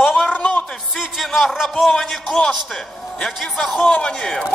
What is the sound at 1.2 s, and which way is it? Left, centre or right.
Speech, centre.